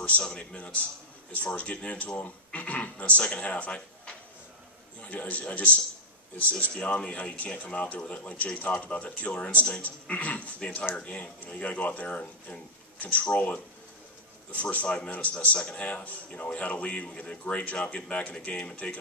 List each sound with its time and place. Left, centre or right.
0.0 s a man's voice: left
7.1 s a man's voice: left